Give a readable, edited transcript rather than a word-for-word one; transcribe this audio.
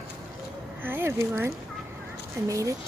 Hi everyone, I made it.